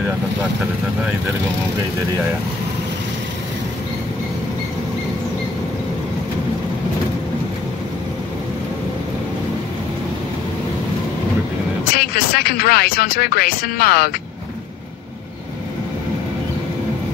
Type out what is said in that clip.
जाता तो अच्छा रहता था, इधर घूम के इधर ही आया। Take the second right onto Agrasen Marg.